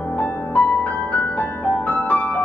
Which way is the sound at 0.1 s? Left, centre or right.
Left.